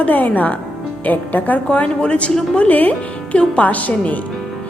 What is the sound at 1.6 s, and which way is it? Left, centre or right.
Speech, left.